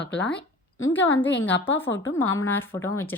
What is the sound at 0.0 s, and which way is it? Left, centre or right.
Speech, left.